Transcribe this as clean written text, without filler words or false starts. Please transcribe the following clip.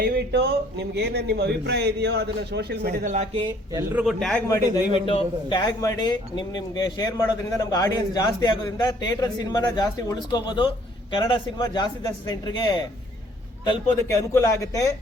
ದಯವಿಟ್ಟು ನಿಮ್ಗೆ ಏನೇನು ನಿಮ್ಮ ಅಭಿಪ್ರಾಯ ಇದೆಯೋ ಅದನ್ನ ಸೋಷಿಯಲ್ ಮೀಡಿಯಾದಲ್ಲಿ ಹಾಕಿ, ಎಲ್ರಿಗೂ ಟ್ಯಾಗ್ ಮಾಡಿ. ದಯವಿಟ್ಟು ಟ್ಯಾಗ್ ಮಾಡಿ. ನಿಮ್ಗೆ ಶೇರ್ ಮಾಡೋದ್ರಿಂದ ನಮ್ಗೆ ಆಡಿಯನ್ಸ್ ಜಾಸ್ತಿ ಆಗೋದ್ರಿಂದ ಥಿಯೇಟರ್ ಸಿನಿಮಾನ ಜಾಸ್ತಿ ಉಳಿಸ್ಕೋಬಹುದು. ಕನ್ನಡ ಸಿನಿಮಾ ಜಾಸ್ತಿ ಜಾಸ್ತಿ ಸೆಂಟರ್ಗೆ ತಲುಪೋದಕ್ಕೆ ಅನುಕೂಲ ಆಗುತ್ತೆ.